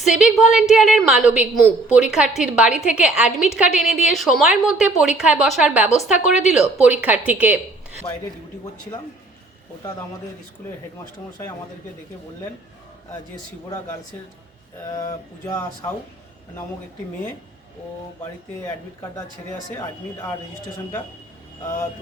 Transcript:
Civic ভলেন্টিয়ারের মানবিক মুখ, পরীক্ষার্থীর বাড়ি থেকে অ্যাডমিট কার্ড এনে দিয়ে সময়ের মধ্যে পরীক্ষায় বসার ব্যবস্থা করে দিল পরীক্ষার্থীকে। বাইরে ডিউটি করছিলাম, হঠাৎ আমাদের স্কুলের হেডমাস্টারমশাই আমাদেরকে ডেকে বললেন যে শিবরা গার্লসের পূজা সাউ নামক একটি মেয়ে, ও বাড়িতে অ্যাডমিট কার্ডটা ছেড়ে আসে, অ্যাডমিট আর রেজিস্ট্রেশনটা। তো।